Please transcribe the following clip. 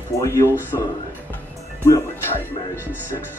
4-year-old son. We have a tight marriage and sex is